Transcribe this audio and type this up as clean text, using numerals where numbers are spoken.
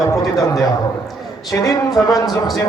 প্রতিদান দেওয়া হবে। সেদিন ফামান যুহজিহা।